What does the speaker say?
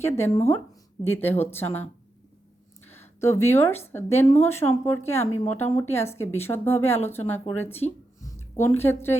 দেনমোহর দিতে হচ্ছে না। তো ভিউয়ার্স, দেনমোহর সম্পর্কে আমি মোটামুটি আজকে বিশদভাবে আলোচনা করেছি, কোন ক্ষেত্রে।